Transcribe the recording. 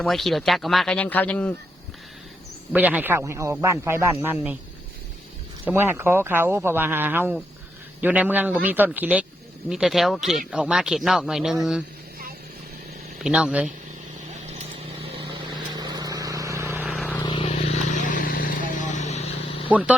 มวยขี่รถจักรออกมาก็ยัง เขายังบ่อยากให้เข้าให้ออก บ้านไผบ้านมันนี่ สมมุติหากขอเขา เพราะว่าหาเฮาอยู่ในเมืองบ่มีต้นขี้เหล็ก มีแต่แถวเขตออกมาเขตนอกหน่อยหนึ่ง พี่น้องเอ้ย พุ้นต้